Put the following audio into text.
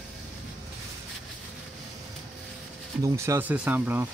Donc c'est assez simple, hein.